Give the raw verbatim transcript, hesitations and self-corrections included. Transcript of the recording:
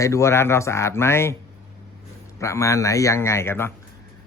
ให้ดูว่าร้านเราสะอาดไหม ประมาณไหนยังไงกันเนาะ